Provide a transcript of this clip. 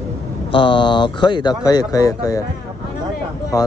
可以的，可以，可以，可以。好。